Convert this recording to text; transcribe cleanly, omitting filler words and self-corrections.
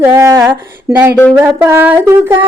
నడువ పాదుక.